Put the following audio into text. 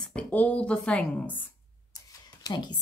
All the things. Thank you.